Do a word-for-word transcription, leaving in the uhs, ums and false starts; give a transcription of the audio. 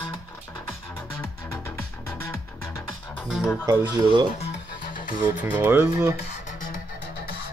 So, Kabel ist wieder dran. So, zum Gehäuse.